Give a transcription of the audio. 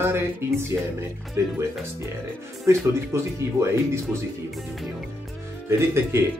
Insieme le due tastiere. Questo dispositivo è il dispositivo di unione. Vedete che